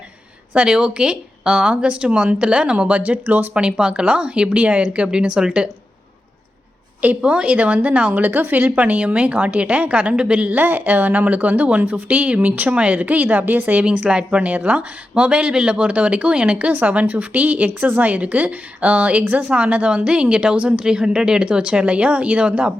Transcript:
சரி, okay, August மந்தில் நம்ம பட்ஜெட் க்ளோஸ் பண்ணி பார்க்கலாம் எப்படி ஆயிருக்கு அப்படின்னு சொல்லிட்டு. இப்போது இதை வந்து நான் உங்களுக்கு ஃபில் பண்ணியுமே காட்டிட்டேன். கரண்ட் பில்லில் நம்மளுக்கு வந்து 150 மிச்சமாக இருக்குது. இதை அப்படியே சேவிங்ஸில் ஆட் பண்ணிடலாம். மொபைல் பில்லை பொறுத்த வரைக்கும் எனக்கு 750 எக்ஸஸாக இருக்குது. எக்ஸஸ் ஆனதை வந்து இங்கே 1300 எடுத்து வச்சேன் இல்லையா, இதை வந்து.